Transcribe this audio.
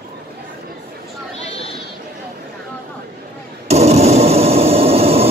(no speech)